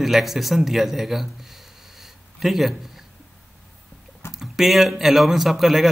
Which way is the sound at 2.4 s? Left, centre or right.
Centre.